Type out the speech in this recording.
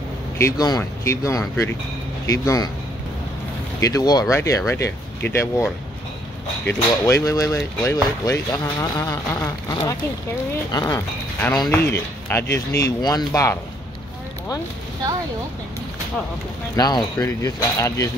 Keep going. Keep going, pretty. Keep going. Get the water right there, right there. Get that water. Get the water. Wait, wait, wait, wait, wait, wait, wait. I can carry it. I don't need it. I just need one bottle. One? It's already open. Oh, okay. No, pretty. I just.